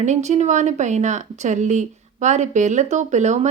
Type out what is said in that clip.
మరణించిన వానిపైన చల్లి వారి పేర్లతో పిలవమని.